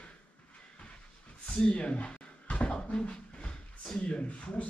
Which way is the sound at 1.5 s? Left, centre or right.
Left.